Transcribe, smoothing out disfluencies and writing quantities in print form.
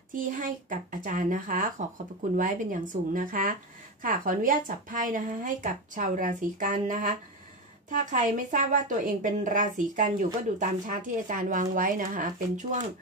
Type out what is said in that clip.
ที่ให้กับอาจารย์นะคะ ขอขอบพระคุณไว้เป็นอย่างสูงนะคะ ค่ะขออนุญาตจับไพ่นะคะให้กับชาวราศีกันย์นะคะ ถ้าใครไม่ทราบว่าตัวเองเป็นราศีกันย์อยู่ก็ดูตามชาร์ตที่อาจารย์วางไว้นะคะ เป็นช่วง